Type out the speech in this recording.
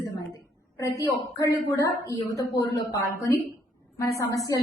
సిద్ధమైంది. ప్రతి ఒక్కళ్ళు కూడా ఈ యువత పోరులో పాల్గొని మన సమస్యలు.